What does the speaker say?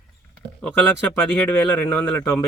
1,17,290.